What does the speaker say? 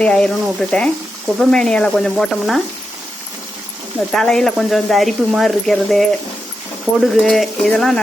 ஆயிரும்னு விட்டுட்டேன். குப்பைமேனி இலை கொஞ்சம் போட்டோம்னா இந்த தலையில் கொஞ்சம் இந்த அரிப்பு மாதிரி இருக்கிறது, பொடுகு இதெல்லாம்.